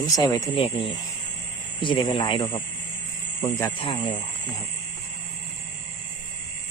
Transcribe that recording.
ใส่ไว้เท่าแรกนี่ พี่จะได้ไปหลายดอกครับ เบิ่งจากทางแล้วนะครับ